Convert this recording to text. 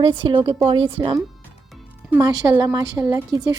পরেছিল, ওকে পরিয়েছিলাম। মাশাল্লাহ মাশাল্লাহ, কী যে।